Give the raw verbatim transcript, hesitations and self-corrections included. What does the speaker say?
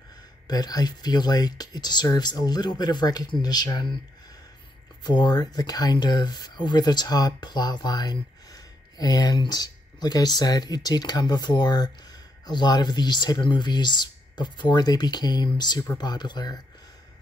But I feel like it deserves a little bit of recognition for the kind of over-the-top plotline. And like I said, it did come before a lot of these type of movies, before they became super popular.